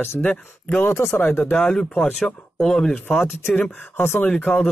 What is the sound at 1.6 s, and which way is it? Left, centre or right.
Speech, centre.